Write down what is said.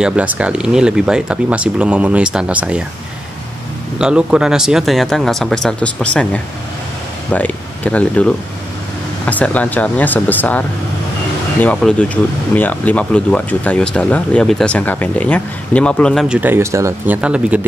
13 kali. Ini lebih baik tapi masih belum memenuhi standar saya. Lalu current ratio ternyata nggak sampai 100% ya. Baik, kita lihat dulu. Aset lancarnya sebesar 52 juta US dollar, liabilitas jangka pendeknya 56 juta US dollar. Ternyata lebih gede.